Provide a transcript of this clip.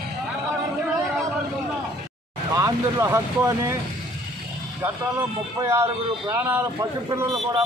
ఆంధ్రుల హక్కు అని గతంలో 36 ప్రాణాలు పసిపిల్లలు కూడా.